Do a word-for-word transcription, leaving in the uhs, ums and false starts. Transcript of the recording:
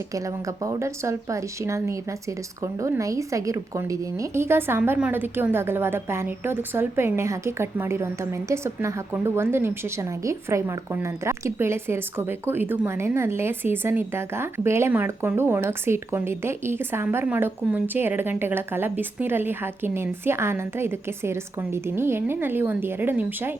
ಚಕ್ಕೆ ಲವಂಗ ಪೌಡರ್, ಸ್ವಲ್ಪ ಅರಿಶಿಣ ನೀರನ್ನ ಸೇರಿಸ್ಕೊಂಡು ನೈಸಾಗಿ ರುಬ್ಕೊಂಡಿದ್ದೀನಿ. ಈಗ ಸಾಂಬಾರ್ ಮಾಡೋದಕ್ಕೆ ಒಂದು ಅಗಲವಾದ ಪ್ಯಾನ್ ಇಟ್ಟು ಅದಕ್ಕೆ ಸ್ವಲ್ಪ ಎಣ್ಣೆ ಹಾಕಿ ಕಟ್ ಮಾಡಿರುವಂಥ ಮೆಂತ್ಯ ಸೊಪ್ಪನ್ನ ಹಾಕೊಂಡು ಒಂದು ನಿಮಿಷ ಚೆನ್ನಾಗಿ ಫ್ರೈ ಮಾಡ್ಕೊಂಡ ನಂತರ ಮಿಕ್ಕಿದ ಬೇಳೆ ಸೇರಿಸ್ಕೋಬೇಕು. ಇದು ಮನೆಯಲ್ಲೇ ಸೀಸನ್ ಇದ್ದಾಗ ಬೇಳೆ ಮಾಡಿಕೊಂಡು ಒಣಗಿಸಿ ಇಟ್ಕೊಂಡಿದ್ದೆ. ಈಗ ಸಾಂಬಾರ್ ಮಾಡೋಕ್ಕೂ ಮುಂಚೆ ಎರಡು ಗಂಟೆಗಳ ಕಾಲ ಬಿಸಿನೀರಲ್ಲಿ ಹಾಕಿ ನೆನೆಸಿ ಆ ನಂತರ ಇದಕ್ಕೆ ಸೇರಿಸ್ಕೊಂಡಿದ್ದೀನಿ. ಎಣ್ಣೆನಲ್ಲಿ ಒಂದು ಎರಡು ನಿಮಿಷ.